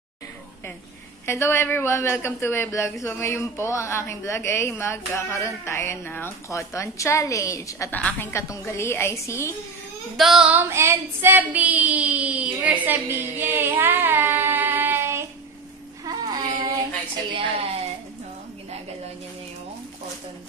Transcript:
Ayan. Hello everyone! Welcome to my vlog. So ngayon po, ang aking vlog ay magkakaroon tayo ng Cotton Challenge. At ang aking katunggali ay si Dom and Sebi! Where's Sebi? Yay! Hi! Hi! Hi, Sebi. Ayan. No, ginagalaw niya na yung cotton.